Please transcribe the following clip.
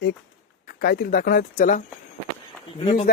एक काहीतरी दाखवणार आहेत. चला, व्ह्यूज.